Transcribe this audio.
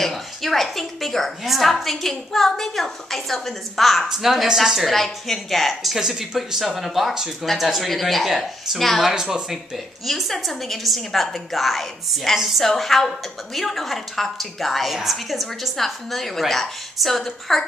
You're right. Think bigger. Yeah. Stop thinking, well, maybe I'll put myself in this box. It's not necessary. That's what I can get. Because if you put yourself in a box, that's what you're going to get. So we might as well think big. You said something interesting about the guides. Yes. And so how we don't know how to talk to guides because we're just not familiar with that. So the park